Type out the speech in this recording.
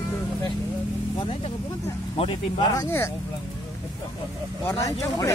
Warnanya cakep banget ya. Mau ditimbang. Warnanya ya? Warnanya cakep ya?